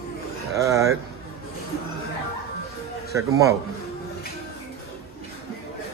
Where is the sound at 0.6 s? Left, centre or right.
Centre.